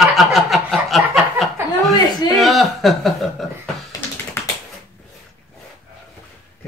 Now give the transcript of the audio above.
No, it is.